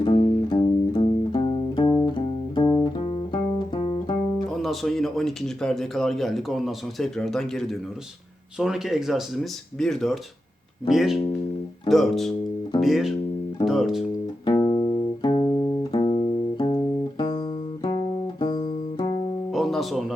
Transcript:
Ondan sonra yine 12. perdeye kadar geldik. Ondan sonra tekrardan geri dönüyoruz. Sonraki egzersizimiz 1 4 1 4 1 4. Ondan sonra